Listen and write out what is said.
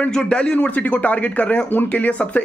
जो दिल्ली यूनिवर्सिटी को टारगेट कर रहे हैं उनके लिए सबसे